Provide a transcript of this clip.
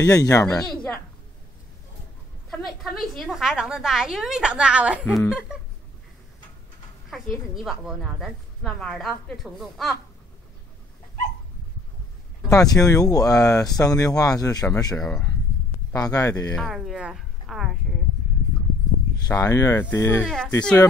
印象呗。印象。他没寻思他孩子长那大，因为没长大呗。嗯。还寻思你宝宝呢，咱慢慢的啊，别冲动啊。大青如果生的话是什么时候？大概得 2月20。 3月得4月。